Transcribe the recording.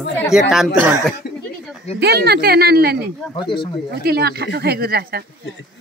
के कान्ति भन्छ। देल न त्यो नानीलाई नि। त्यसले खाटो खाइ गरिरहेछ।